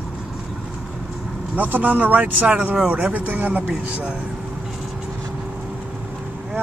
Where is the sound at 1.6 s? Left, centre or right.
Right.